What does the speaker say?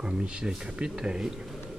Amici dei capitei.